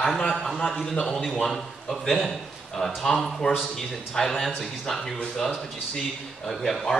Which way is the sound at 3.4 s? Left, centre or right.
Left.